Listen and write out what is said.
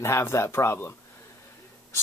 Have that problem.